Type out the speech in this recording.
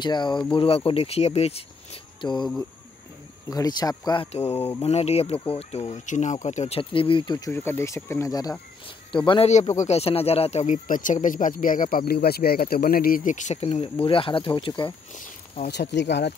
और बुढ़वा को देखिए अभी तो घड़ी छाप का तो बना रही है आप लोग को। तो चुनाव का तो छतरी भी तो चूर का देख सकते हैं नज़ारा। तो बना रही है आप लोग को कैसा नज़ारा। तो अभी बच्चे के पास भी आएगा, पब्लिक पास भी आएगा। तो बना रही है, देख सकते हैं बुरा हालत हो चुका है और छतरी का हालत।